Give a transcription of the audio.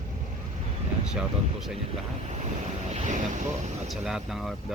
Yan, shoutout po sa inyo lahat. At ingat po at sa lahat ng OFW.